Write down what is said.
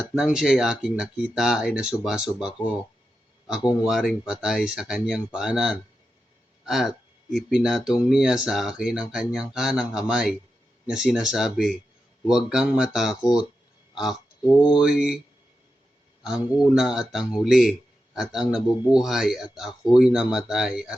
At nang siya'y aking nakita ay nasubasob akong waring patay sa kanyang paanan. At ipinatong niya sa akin ang kanyang kanang kamay na sinasabi, "Huwag kang matakot, ako'y ang una at ang huli, at ang nabubuhay, at ako'y namatay, at